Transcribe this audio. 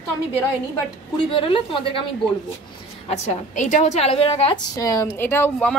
তো আমি বেরোয়নি, বাট কুড়ি বেরোলে তোমাদেরকে আমি বলবো। আচ্ছা, এইটা হচ্ছে অ্যালোভেরা গাছ, এটাও আমার।